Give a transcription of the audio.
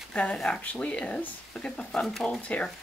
than it actually is. Look at the fun folds here.